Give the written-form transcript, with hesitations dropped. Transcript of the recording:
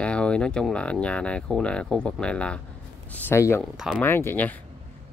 Xe hơi nói chung là nhà này, khu này, khu vực này là xây dựng thoải mái anh chị nha.